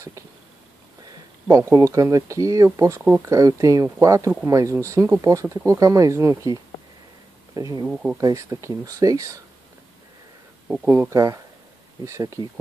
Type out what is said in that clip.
Aqui. Bom, colocando aqui, eu posso colocar, eu tenho 4 com mais um 5, eu posso até colocar mais um aqui. Eu vou colocar esse daqui no 6. Vou colocar esse aqui.